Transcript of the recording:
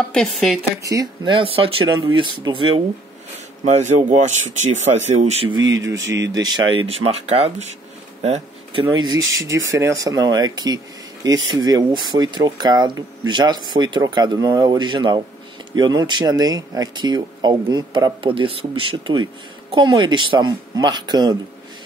Perfeito aqui, né? Só tirando isso do VU, mas eu gosto de fazer os vídeos e deixar eles marcados, né? Que não existe diferença não, é que esse VU foi trocado, já foi trocado, não é original. Eu não tinha nem aqui algum para poder substituir. Como ele está marcando